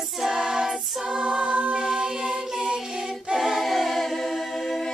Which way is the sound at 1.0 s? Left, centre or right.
Right.